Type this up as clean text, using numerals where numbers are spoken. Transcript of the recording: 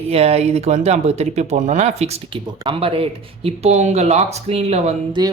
இதுக்கு வந்து நம்ம திருப்பி போடணும்னா fixed keyboard. Number 8, இப்போ உங்கள் லாக் ஸ்க்ரீனில் வந்து